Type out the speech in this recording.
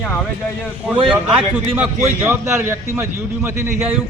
આવે જાય છે? કોઈ આજ સુધીમાં કોઈ જવાબદાર વ્યક્તિમાં જીયુડીમાંથી નહીં આવ્યું.